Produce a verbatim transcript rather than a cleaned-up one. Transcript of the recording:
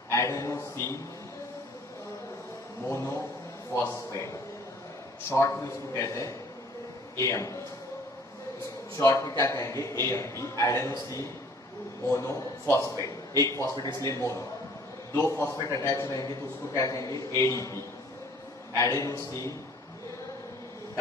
Adenosine monophosphate, short में उसको कहते हैं A M P. Short में क्या कहेंगे? A M P, adenosine monophosphate. एक फॉस्फेट इसलिए मोनो, दो फॉस्फेट अटैच रहेंगे तो उसको क्या कहेंगे? A D P, adenosine.